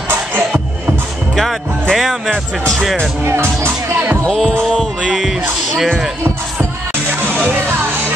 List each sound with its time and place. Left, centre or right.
0.1 s music: right
1.3 s music: centre
2.0 s speech: centre
3.3 s speech: right
4.3 s speech: centre
6.2 s music: right